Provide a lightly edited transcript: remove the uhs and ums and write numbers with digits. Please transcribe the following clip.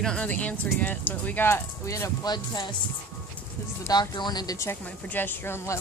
We don't know the answer yet, but we did a blood test because the doctor wanted to check my progesterone level.